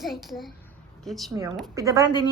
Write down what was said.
Renkler. Geçmiyor mu? Bir de ben deneyeyim.